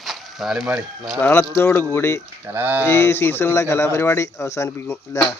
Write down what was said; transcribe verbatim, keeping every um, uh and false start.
നാലുമാടി. നാളത്തോട് കൂടി ഈ സീസണിലെ കലാപരിപാടി അവസാനിപ്പിക്കും അല്ലേ?